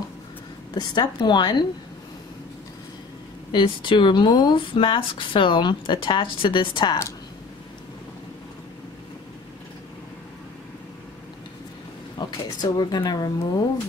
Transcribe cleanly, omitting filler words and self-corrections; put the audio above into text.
The step one is to remove mask film attached to this tab. Okay, so we're gonna remove